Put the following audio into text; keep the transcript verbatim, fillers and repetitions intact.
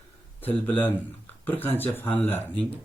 Til bilan bir qancha fanlarning.